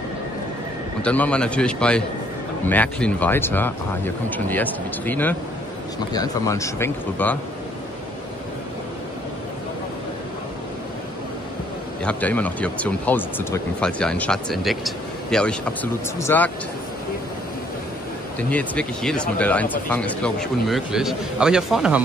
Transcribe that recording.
Und dann machen wir natürlich bei Märklin weiter. Ah, hier kommt schon die erste Vitrine. Ich mache hier einfach mal einen Schwenk rüber. Ihr habt ja immer noch die Option, Pause zu drücken, falls ihr einen Schatz entdeckt, der euch absolut zusagt. Denn hier jetzt wirklich jedes Modell einzufangen, ist, glaube ich, unmöglich. Aber hier vorne haben